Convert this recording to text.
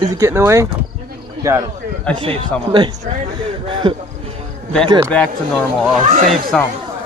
Is it getting away? Got it. I saved some of it. Nice. Good. Back to normal. I'll save some.